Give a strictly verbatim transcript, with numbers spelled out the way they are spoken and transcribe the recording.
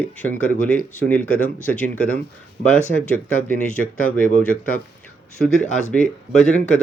Shankar Ghule, Sunil Kadam, Sachin Kadam, Balasaheb Jagtap, Dinesh Jagtap, Vaibhav Jagtap, Sudhir Ajbe, Bajrang Kadam.